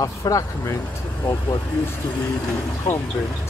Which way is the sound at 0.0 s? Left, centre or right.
Left.